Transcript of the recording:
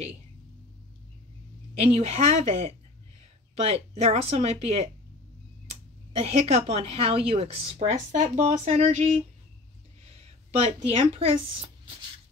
And you have it, but there also might be a hiccup on how you express that boss energy. But the Empress